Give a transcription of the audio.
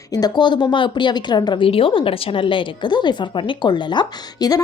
இந்த கோதுமை மா எப்படி அவிக்கிறன்ற வீடியோ எங்களோட சேனலில் இருக்குது, ரெஃபர் பண்ணி கொள்ளலாம். இதை.